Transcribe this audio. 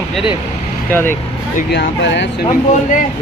ये देख। क्या देख? एक यहाँ पर है स्विमिंग पूल।